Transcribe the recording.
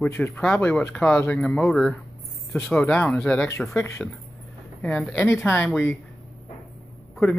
Which is probably what's causing the motor to slow down, is that extra friction. And anytime we put a